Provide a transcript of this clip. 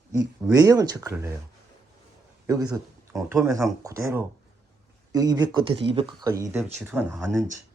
이 외형을 체크를 해요. 여기서 도면상 그대로 이 벽 끝에서 이 벽 끝까지 이대로 치수가 나왔는지.